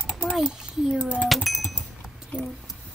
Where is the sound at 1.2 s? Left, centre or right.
Centre.